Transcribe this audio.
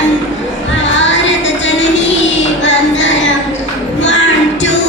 ഭാരത ജനനീ വന്ദനം. 1 2.